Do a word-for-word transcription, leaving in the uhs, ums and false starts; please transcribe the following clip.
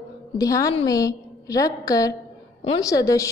ध्यान में रखकर उन सदस्यों।